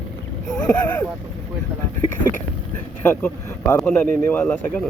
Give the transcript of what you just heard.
4.50 lang. Ako, parang ako naniniwala sa ganun.